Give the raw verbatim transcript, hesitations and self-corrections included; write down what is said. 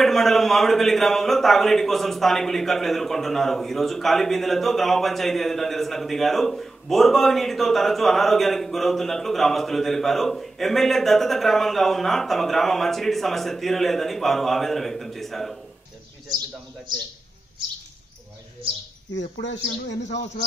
మండలం మామిడిపల్లి గ్రామంలో తాగునీటి కోసం స్థానికులు ఇక్కట్లు ఎదుర్కొంటున్నారు. ఈ రోజు ఖాళీ బిందెలతో గ్రామ పంచాయతీ ఎదుట నిరసనకు దిగారు. బోర్బావి నీటితో తరచూ అనారోగ్యానికి గురవుతున్నట్లు గ్రామస్తులు తెలిపారు. ఎమ్మెల్యే దత్తత గ్రామంగా ఉన్న తమ గ్రామ మంచినీటి సమస్య తీరలేదని వారు ఆవేదన వ్యక్తం చేశారు. చెప్పి చెప్పి దమ్ముకొచ్చే. ఇది ఎప్పుడు వేసిండ్రు, ఎన్ని సంవత్సరాలు?